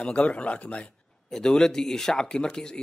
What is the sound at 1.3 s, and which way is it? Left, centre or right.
Speech, centre.